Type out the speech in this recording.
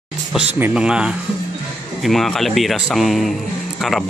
Tapos may mga kalabiras ang karabao.